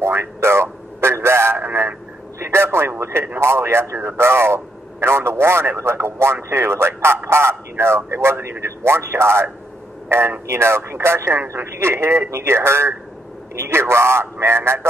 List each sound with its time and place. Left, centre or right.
0.0 s radio: right
1.6 s radio: right
2.4 s radio: right
3.3 s a man's voice: right